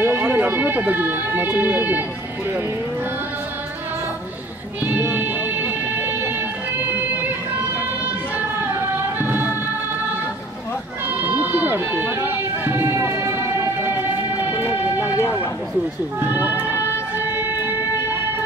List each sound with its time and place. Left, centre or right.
0.0 s speech: right
4.8 s music: right
9.2 s music: right
11.1 s music: right